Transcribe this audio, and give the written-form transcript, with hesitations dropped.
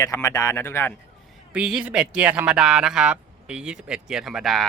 ยร์ธรรมดานะทุกท่าน ปี 21 เกียร์ธรรมดานะครับ ปี 21 เกียร์ธรรมดา